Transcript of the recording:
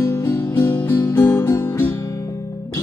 (no speech)